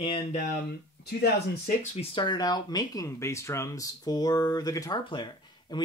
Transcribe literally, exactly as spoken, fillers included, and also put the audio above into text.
And um, two thousand six, we started out making bass drums for the guitar player. And we